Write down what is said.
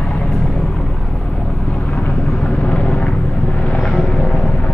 (no speech)